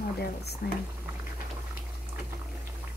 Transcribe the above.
Noodles na.